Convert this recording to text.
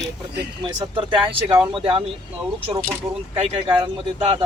प्रत्येक म्हणजे 70 ते 80 गावांमध्ये आम्ही वृक्षारोपण करून काही काही गावांमध्ये 10-10.